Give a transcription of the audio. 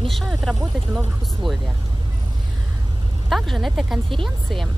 Мешают работать в новых условиях. Также на этой конференции